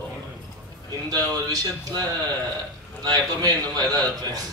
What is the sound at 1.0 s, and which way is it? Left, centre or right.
Speech, right.